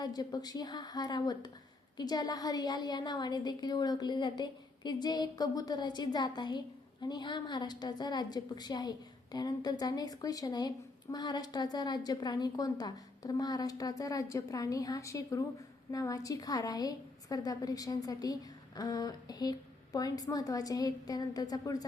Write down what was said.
राज्यपक्षी हा हरावत, की ज्याला हरियाल या नावाने देखील ओळखले जाते, की जे एक कबुतराची जात आहे आणि हा महाराष्ट्राचा राज्यपक्षी आहे. त्यानंतरचा नेक्स्ट क्वेश्चन आहे, महाराष्ट्राचा राज्यप्राणी कोणता? तर महाराष्ट्राचा राज्यप्राणी हा शेकरू नावाची खार आहे. स्पर्धा परीक्षांसाठी हे पॉईंट्स महत्त्वाचे आहेत. त्यानंतरचा पुढचा.